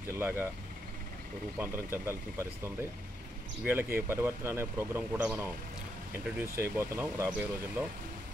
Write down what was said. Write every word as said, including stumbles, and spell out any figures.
జిల్లాగా రూపాంతరం చెందాల్సిన పరిస్థితి ఉంది. వీళ్ళకి పరివర్తన అనే ప్రోగ్రాం కూడా మనం ఇంట్రడ్యూస్ చేయబోతున్నాం రాబోయే రోజుల్లో.